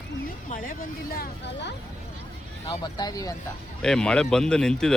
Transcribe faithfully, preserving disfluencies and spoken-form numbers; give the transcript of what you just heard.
ಮಳೆ ಬಂದಿಲ್ಲ. ನಾವು ಬರ್ತಾ ಇದೀವಿ ಅಂತ. ಏ, ಮಳೆ ಬಂದು ನಿಂತಿದೆ.